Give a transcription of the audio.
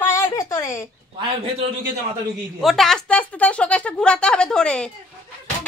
পায়ের ভেতরে, পায়ের ভেতরে ঢুকিয়েছে, মাথা ঢুকিয়ে দিয়ে। ওটা আস্তে আস্তে তার শোকেসটা ঘুরাতে হবে ধরে।